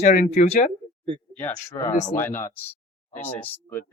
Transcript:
In future? Yeah, sure. Why not? This is good.